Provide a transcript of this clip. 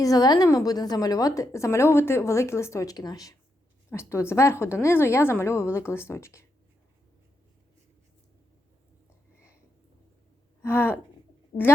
І зеленим ми будемо замальовувати великі листочки наші. Ось тут, зверху донизу я замальовую великі листочки. Для